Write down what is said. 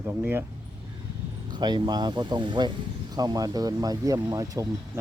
ตรงนี้ ใครมาก็ต้องแวะเข้ามาเดินมาเยี่ยมมาชมนะ